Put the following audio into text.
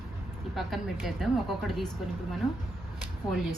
ఈ పక్కన పెట్టేద్దాం. ఒక్కొక్కటి తీసుకొని ఇప్పుడు మనం ఫోల్డ్.